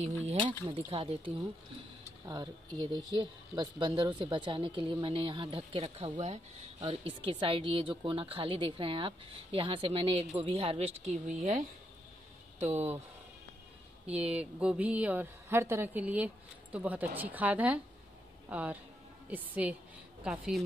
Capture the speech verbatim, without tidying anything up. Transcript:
हुई है, मैं दिखा देती हूँ। और ये देखिए, बस बंदरों से बचाने के लिए मैंने यहाँ ढक के रखा हुआ है। और इसके साइड ये जो कोना खाली देख रहे हैं आप, यहाँ से मैंने एक गोभी हार्वेस्ट की हुई है। तो ये गोभी और हर तरह के लिए तो बहुत अच्छी खाद है और इससे काफ़ी।